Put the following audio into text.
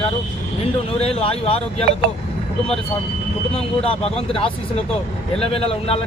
గారు నిండు నూరేళ్లు ఆయు ఆరోగ్యాలతో కుటుంబం కూడా భగవంతుని ఆశీస్సులతో ఎల్లవేళలా ఉండాలని.